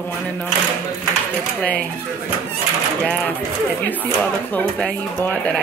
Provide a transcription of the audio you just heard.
One and only Mr. Play. Yes. If you see all the clothes that he bought that I